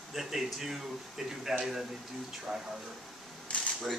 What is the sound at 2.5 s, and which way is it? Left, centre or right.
Speech, right.